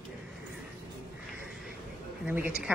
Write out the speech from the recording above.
And then we get to come.